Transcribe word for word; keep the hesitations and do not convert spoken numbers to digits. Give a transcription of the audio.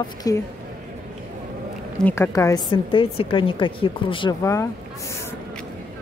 Никакая синтетика, никакие кружева.